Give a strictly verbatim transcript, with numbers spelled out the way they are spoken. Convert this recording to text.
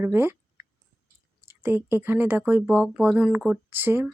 তো এখানে দেখো ওই বক বধন করছে।